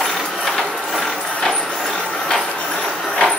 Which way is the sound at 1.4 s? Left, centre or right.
Centre.